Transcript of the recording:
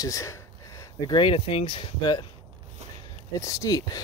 Is the grade of things, but it's steep.